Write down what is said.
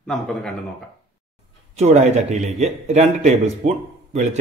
നമുക്കൊന്ന് കണ്ടു നോക്കാം. ചൂടായ ചട്ടിയിലേക്ക് 2 ടേബിൾ സ്പൂൺ വെളിച്ചെണ്ണ.